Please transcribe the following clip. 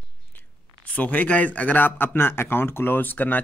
सो hey guys, अगर आप अपना अकाउंट क्लोज करना